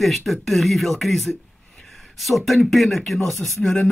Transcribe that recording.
Esta terrível crise. Só tenho pena que a Nossa Senhora